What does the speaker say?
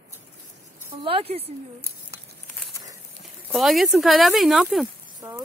Allah kesilmiyor. Kolay gelsin Kayra Bey, ne yapıyorsun? Sağ ol.